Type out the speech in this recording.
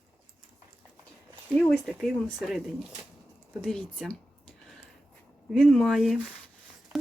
І ось такий він всередині. Подивіться, він має.